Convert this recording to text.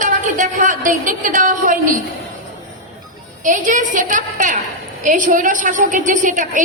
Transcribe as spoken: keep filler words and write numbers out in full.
আমাকে দেখা দেখতে দেওয়া হয়নি। এই যে সেট আপটা, এই স্বৈর শাসকের যে সেট আপ।